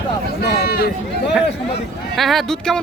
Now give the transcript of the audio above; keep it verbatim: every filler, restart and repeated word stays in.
হ্যাঁ হ্যাঁ দুধ কেমন?